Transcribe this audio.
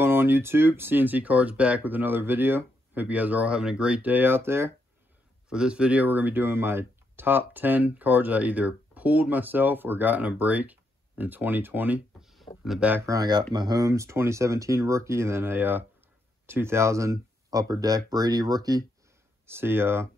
Going on YouTube, CNC Cards back with another video. Hope you guys are all having a great day out there. For this video, we're going to be doing my top 10 cards I either pulled myself or got in a break in 2020. In the background, I got Mahomes 2017 rookie and then a 2000 Upper Deck Brady rookie. See,